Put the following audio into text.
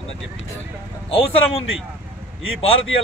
అని చెప్పి అవసరం ఉంది. ఈ భారతీయ.